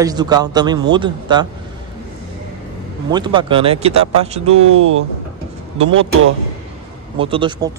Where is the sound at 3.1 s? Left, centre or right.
Centre.